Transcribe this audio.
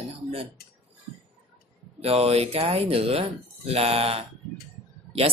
Nó không nên. Rồi cái nữa là giả.